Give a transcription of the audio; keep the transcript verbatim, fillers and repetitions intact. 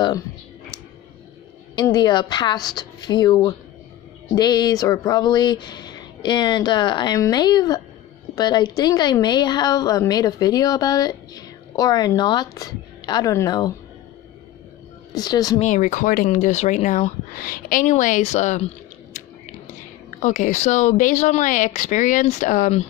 Uh, in the uh, past few days, or probably, and uh, I may have, but I think I may have uh, made a video about it, or not, I don't know. It's just me recording this right now. Anyways, um, okay, so based on my experience, um,